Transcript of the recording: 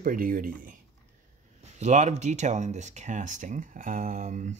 Duty. There's a lot of detail in this casting.